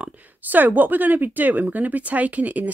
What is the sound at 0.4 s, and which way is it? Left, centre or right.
Speech, right.